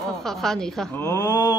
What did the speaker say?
Kha kha ni kha.